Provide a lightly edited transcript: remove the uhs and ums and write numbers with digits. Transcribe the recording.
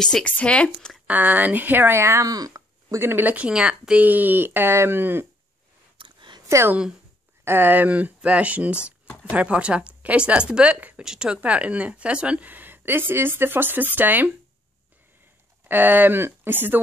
Six here, and here I am. We're going to be looking at the film versions of Harry Potter. Okay, so that's the book, which I talked about in the first one. This is the Philosopher's Stone. This is the